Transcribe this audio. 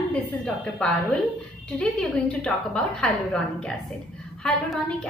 This is Dr. Parul. Today we are going to talk about hyaluronic acid. Hyaluronic